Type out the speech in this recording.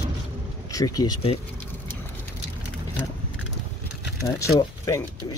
Trickiest bit. Right, so I think.